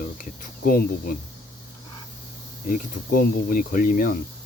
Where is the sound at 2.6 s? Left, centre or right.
Left.